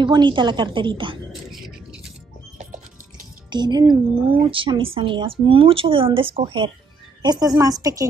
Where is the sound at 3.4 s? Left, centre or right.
Centre.